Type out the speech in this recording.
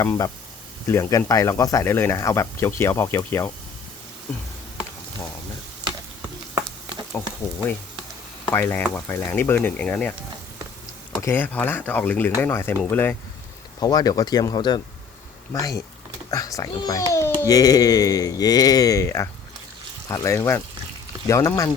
มแบบเหลืองเกินไปเราก็ใส่ได้เลยนะ เอาแบบเขียวๆพอเขียวๆหอมๆนะ โอ้โห ไฟแรงว่ะไฟแรงนี่เบอร์1เองนะเนี่ย โอเค พอละจะออกเหลืองๆได้หน่อยใส่หมูไปเลย เพราะว่าเดี๋ยวกระเทียมเขาจะ ไหม้ อ่ะใส่ลงไป เย่ เย่อ่ะ ผัดเลยเพื่อน เดี๋ยวน้ำมัน